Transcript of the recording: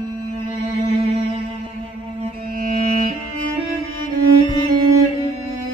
(no speech)